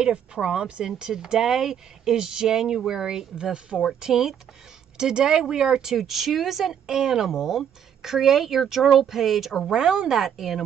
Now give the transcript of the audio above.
Prompts, and today is January the 14th. Today we are to choose an animal, create your journal page around that animal.